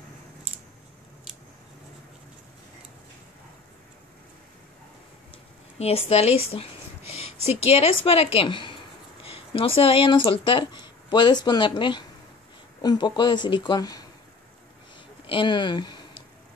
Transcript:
Y está listo. Si quieres, para que no se vayan a soltar, puedes ponerle un poco de silicón en